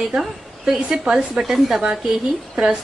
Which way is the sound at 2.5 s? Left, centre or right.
Right.